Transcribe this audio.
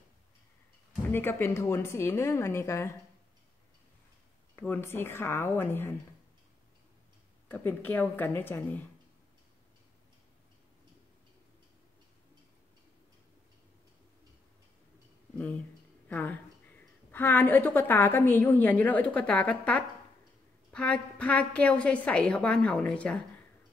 อันนี้ก็เป็นโทนสีหนึ่ง อันนี้ก็โทนสีขาว อันนี้หั่น ก็เป็นแก้วคือกันเด้อจ้ะนี่ นี่ค่ะ ผ้านี่เอื้อยตุ๊กตาก็มีอยู่เฮือนอยู่แล้ว เอื้อยตุ๊กตาก็ตัดผ้าแก้วใสๆ เฮาบ้านเฮาหน่อยจ้ะ